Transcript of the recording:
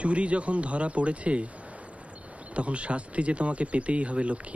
চুরি যখন ধরা পড়েছে তখন শাস্তি যে তোমাকে পেতেই হবে লক্ষ্মী।